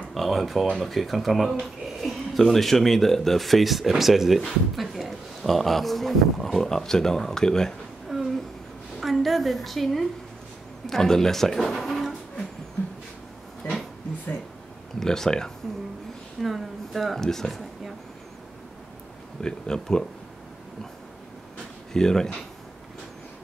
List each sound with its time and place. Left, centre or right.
0.1 s speech: centre
8.1 s a sound: centre
9.0 s a woman's voice: centre
15.0 s speech: centre
16.3 s a sound: centre
17.2 s speech: centre
19.4 s speech: centre
21.9 s speech: centre